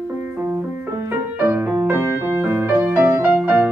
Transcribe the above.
(no speech)